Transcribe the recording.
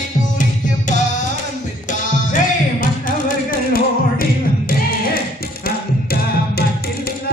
பூரிக்கு பானம் விட்டார். மன்னவர்கள் ஓடி வந்தே அந்த மட்டில்.